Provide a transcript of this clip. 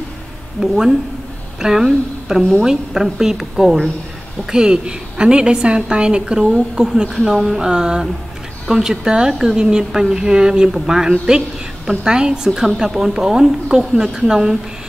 4 5 6 7បង្គោល។ OK អានេះដោយសារតែអ្នកគ្រូគូសនៅក្នុងកុំព្យូទ័រ គឺវាមានបញ្ហាវាពិបាកបន្តិច ប៉ុន្តែសង្ឃឹមថាបងប្អូនគូសនៅក្នុង